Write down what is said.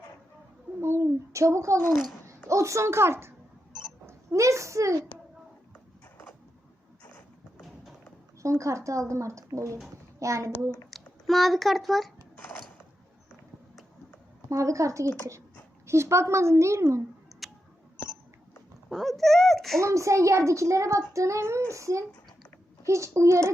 Oğlum çabuk al onu. O son kart. Nesi? Son kartı aldım artık bu. Yani bu Mavi kart var. Mavi kartı getir. Hiç bakmadın değil mi? Aldık. Oğlum sen yerdekilere baktığına emin misin? Hiç uyarı.